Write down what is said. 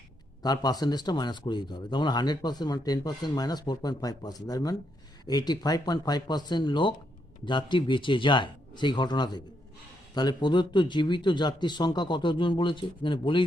তার পার্সেন্টেজটা মাইনাস করে দিতে হবে। তার মানে 100% মানে 10% মাইনাস 4.5%, তার মানে 85.5% লোক যাত্রী বেঁচে যায় সেই ঘটনা থেকে। তাহলে প্রদত্ত জীবিত যাত্রীর সংখ্যা কতজন বলেছে? এখানে বলেই।